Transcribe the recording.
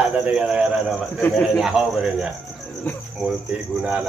Tadi gara-gara nama teh mere nyaho benernya. Multiguna.